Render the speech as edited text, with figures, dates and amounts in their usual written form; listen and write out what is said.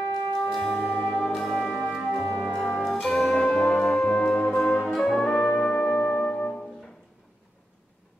(no speech)